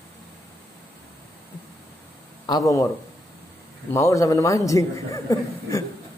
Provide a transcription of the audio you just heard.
Apa Mor? Mau sampai mancing.